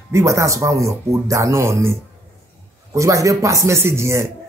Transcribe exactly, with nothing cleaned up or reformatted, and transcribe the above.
Bí ìgbà tá à ń sọ fáwọn èèyàn pé ó da náà ni, kò sí bá ṣe fẹ́ pass message yẹn.